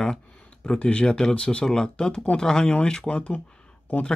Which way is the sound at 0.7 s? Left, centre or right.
Left.